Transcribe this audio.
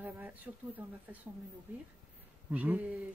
Surtout dans ma façon de me nourrir.